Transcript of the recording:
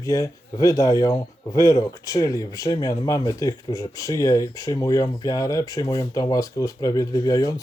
Wydają wyrok, czyli w Rzymian mamy tych, którzy przyjmują wiarę, przyjmują tą łaskę usprawiedliwiającą.